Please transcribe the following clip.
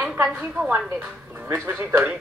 And Kanji for one day. Michmichi Tadi.